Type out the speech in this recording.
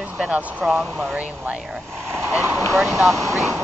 There's been a strong marine layer. And it's been burning off 3